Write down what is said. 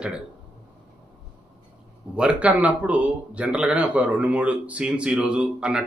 Work అన్నప్పుడు జనరల్గానే ఒక 2-3 scenes ఈరోజు అన్నట్టు.